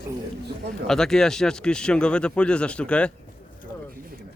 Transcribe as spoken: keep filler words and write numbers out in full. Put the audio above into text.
A takie jaśniaczki ściągowe to po ile za sztukę?